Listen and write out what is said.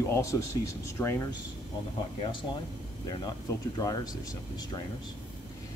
You also see some strainers on the hot gas line. They're not filter dryers, they're simply strainers.